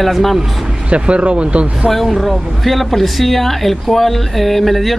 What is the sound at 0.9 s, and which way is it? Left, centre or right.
Speech, right.